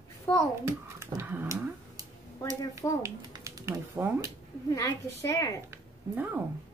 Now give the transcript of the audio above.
Phone? Uh-huh. What's your phone? My phone? I can share it. No.